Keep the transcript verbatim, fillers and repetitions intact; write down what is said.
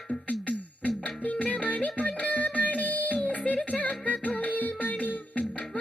சின்ன மணி பொண்ணு மணி சிரிச்சாக்க கோயில் மணி.